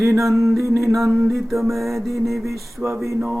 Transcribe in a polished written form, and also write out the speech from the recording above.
Nandini Nandita Medini Vishwa.